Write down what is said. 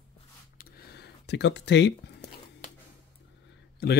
Take out the tape. Look